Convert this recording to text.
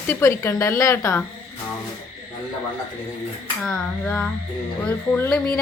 പൊരിക്കണ്ടല്ലേ ഏട്ടാ? നല്ല വണ്ണത്തിൽ ഇതിങ്ങനെ. ആ, അതാ ഒരു ഫുള്ള് മീൻ.